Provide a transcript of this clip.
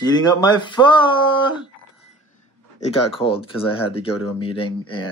Heating up my pho! It got cold because I had to go to a meeting and